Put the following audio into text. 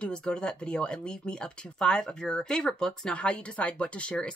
Do is go to that video and leave me up to 5 of your favorite books. Now, how you decide what to share is